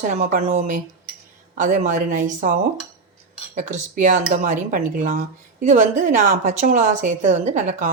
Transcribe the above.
நம்ம பண்ணுவோமே அதே மாதிரி நைஸாகவும் கிறிஸ்பியாக அந்த மாதிரியும் பண்ணிக்கலாம். இது வந்து நான் பச்சை மிளகா சேர்த்தது வந்து நல்லா.